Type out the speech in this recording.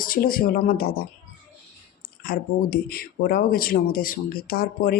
এসেছিলো, সে হলো আমার দাদা আর বৌদি, ওরাও গেছিলো আমাদের সঙ্গে। তারপরে।